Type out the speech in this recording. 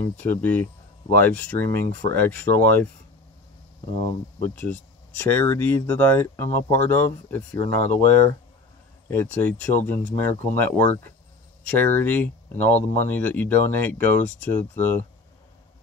To be live streaming for Extra Life, which is charity that I am a part of, if you're not aware. It's a Children's Miracle Network charity, and all the money that you donate goes to the